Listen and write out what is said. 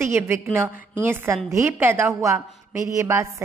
ये विघ्न, ये संदेह पैदा हुआ। मेरी ये बात।